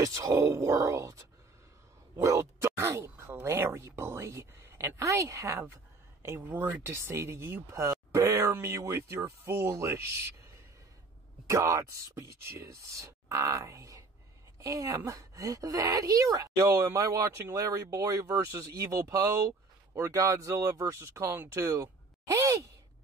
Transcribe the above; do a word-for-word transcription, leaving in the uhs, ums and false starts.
This whole world will die. I'm LarryBoy, and I have a word to say to you, Poe. Bear me with your foolish God speeches. I am that hero. Yo, am I watching LarryBoy versus Evil Poe or Godzilla versus Kong two? Hey!